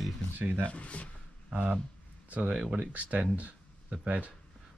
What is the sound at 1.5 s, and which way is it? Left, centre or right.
Speech, right.